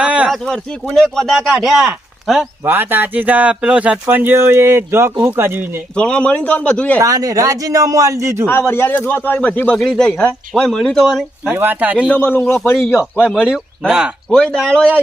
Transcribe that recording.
5 વર્ષથી કુને કોદા કાઢ્યા, હે? વાત સાચી છે. પેલો સરપંચ એ જોક હું કર્યું ને? જોણવા મળ્યું તો ને બધું એ. તાને રાજીનામું આલી દીધું. આ વરિયાળીઓ જોવા તો બધી બગડી ગઈ, હે? કોઈ મળ્યું તો નહીં? એ વાત સાચી. ઈંડોમાં લુંગડો પડી ગયો, કોઈ મળ્યું? હે? ના. કોઈ દાડો.